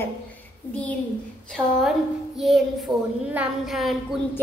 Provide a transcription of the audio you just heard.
ด ดิน ช้อน เย็น ฝน ลำธาร กุญแจ